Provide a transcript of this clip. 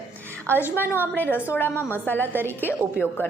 અજમાનો આપણે રસોડામાં મસાલા તરીકે ઉપયોગ કરતા.